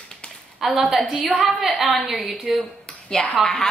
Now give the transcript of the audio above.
I love that. Do you have it on your YouTube? Yeah, I